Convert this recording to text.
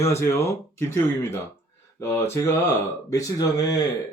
안녕하세요. 김태욱입니다. 제가 며칠 전에